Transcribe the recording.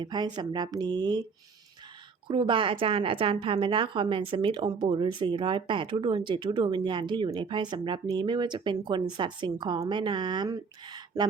ไพ่สำรับนี้ ครูบาอาจารย์อาจารย์พาเมล่าคอมแมนสมิธองค์ปู่ฤาษี108ทุกดวงจิตทุกดวงวิญญาณที่อยู่ในไพ่สำรับนี้ไม่ว่าจะเป็นคนสัตว์สิ่งของแม่น้ำ ลำ